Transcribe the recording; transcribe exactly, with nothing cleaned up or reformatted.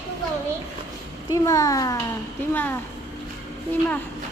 Tima, Tima, Tima.